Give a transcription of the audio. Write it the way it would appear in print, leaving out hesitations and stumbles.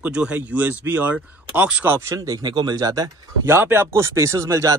जो है यूएसबी और ऑक्स का ऑप्शन देखने को मिल जाता है। यहाँ पे आपको स्पेसेस मिल जाते।